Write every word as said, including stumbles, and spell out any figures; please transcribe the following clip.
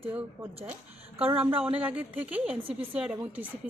পর্যায়ে, কারণ আমরা অনেক আগের থেকেই এনসিপিসিআর এবং টিসিপি।